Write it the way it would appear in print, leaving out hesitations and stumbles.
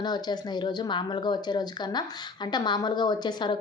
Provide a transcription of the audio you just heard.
వచ్చేస్తున్నాయి ఈరోజు మామూలుగా వచ్చే రోజు కన్నా. అంటే మామూలుగా వచ్చే సరుకు.